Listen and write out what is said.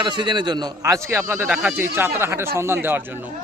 সিজনের জন্য আজকে আপনাদের দেখাচ্ছি এই চাতরা হাটের সন্ধান দেওয়ার জন্য।